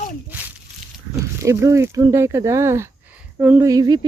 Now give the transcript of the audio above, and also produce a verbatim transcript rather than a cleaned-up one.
ఇప్పుడు ఇట్లుంటాయి కదా రెండు ఇవి.